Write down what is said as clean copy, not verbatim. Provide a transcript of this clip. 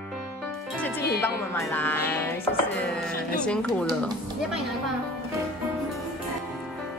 谢谢静婷帮我们买来，谢谢，辛苦了。直接帮你拿一块。